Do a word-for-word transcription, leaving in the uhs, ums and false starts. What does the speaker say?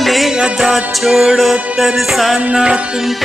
अदा छोड़ो तरसाना तुम।